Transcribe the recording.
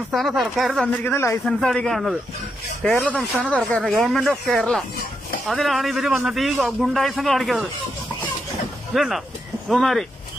സംസ്ഥാന സർക്കാർ തന്നിരിക്കുന്ന ലൈസൻസാണ് ഈ കാണുന്നത്. കേരള സംസ്ഥാന സർക്കാരിന്, ഗവൺമെന്റ് ഓഫ് കേരള. അതിലാണ് ഇവര് വന്നിട്ട് ഈ ഗുണ്ടായിസം കാണിക്കുന്നത്. ഇതുണ്ടോ ഇവന്മാര്?